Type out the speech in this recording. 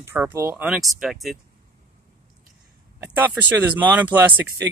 Purple, unexpected. I thought for sure this monoplastic